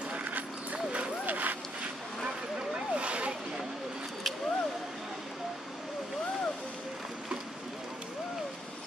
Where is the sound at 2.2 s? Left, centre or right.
Right.